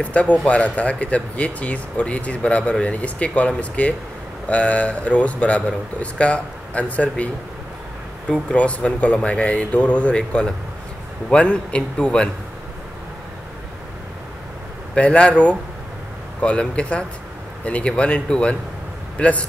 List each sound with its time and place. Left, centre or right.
0.0 s speech: left
8.5 s a man's voice: left
15.0 s a man's voice: centre